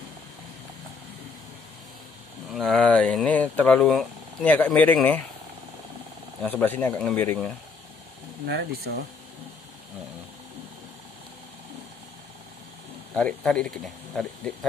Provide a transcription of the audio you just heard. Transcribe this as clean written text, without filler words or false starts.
Nah, ini terlalu, ini agak miring nih. Yang sebelah sini agak ngemiring ya. Nah, bisa. Tarik, tarik dikit nih. Tarik, tarik.